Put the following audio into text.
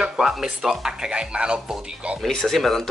Qua mi sto a cagare in mano, ve lo dico. Melissa sembra tanto.